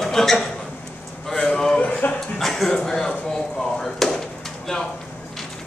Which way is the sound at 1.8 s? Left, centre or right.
Left.